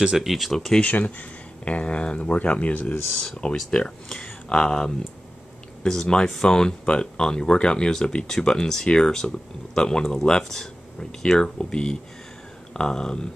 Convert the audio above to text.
At each location, and the WorkoutMuse is always there. This is my phone, but on your WorkoutMuse there'll be two buttons here. So that one on the left right here will be